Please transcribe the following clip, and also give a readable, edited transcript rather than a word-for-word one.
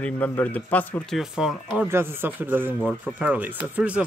Remember the password to your phone or just the software doesn't work properly. So first of